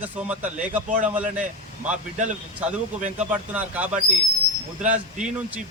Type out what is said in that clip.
స్తోమత లేకపోవడం వల్లనే మా బిడ్డలు చదువుకు వెంకబడుతున్నారు. కాబట్టి ముదిరాజ్ డి నుంచి